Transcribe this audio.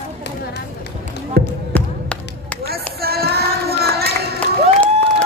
Wassalamualaikum.